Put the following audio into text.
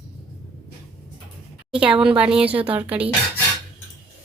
কেমন বানিয়েছো তরকারি?